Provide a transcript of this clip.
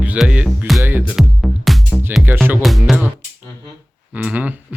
Güzel güzel yedirdim. Cenker, şok oldun değil mi? Hı hı. Hı hı.